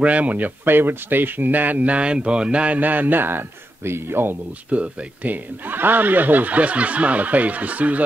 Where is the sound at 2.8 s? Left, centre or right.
Right.